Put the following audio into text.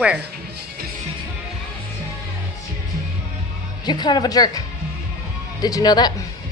Where? You're kind of a jerk. Did you know that?